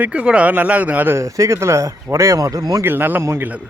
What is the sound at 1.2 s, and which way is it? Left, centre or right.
Speech, right.